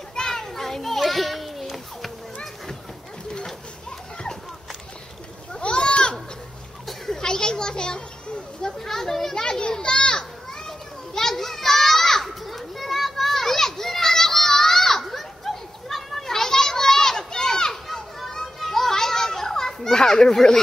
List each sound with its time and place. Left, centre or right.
0.3 s children playing: centre
5.6 s children playing: left
7.1 s children playing: left
8.6 s children playing: centre
9.4 s children playing: left
11.1 s children playing: centre
15.0 s children playing: centre
16.3 s children playing: centre
17.3 s a sound: centre
17.8 s children playing: centre